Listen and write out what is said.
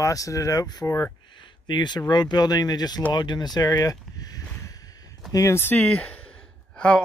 Blasted it out for the use of road building. They just logged in this area. You can see how